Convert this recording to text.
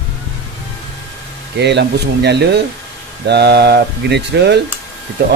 Okey, lampu semua menyala. Dah pergi neutral. Kita on.